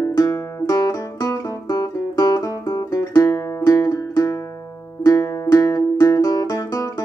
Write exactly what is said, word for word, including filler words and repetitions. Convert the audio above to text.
(no speech)